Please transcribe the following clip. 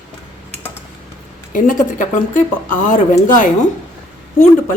எண்ணெய் கத்திரிக்காய் குழம்புக்கு இப்போ 6 வெங்காயம், பூண்டு பல்.